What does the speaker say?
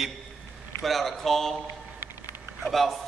Put out a call about